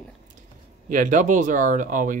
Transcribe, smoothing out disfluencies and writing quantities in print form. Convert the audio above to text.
Yeah, doubles are always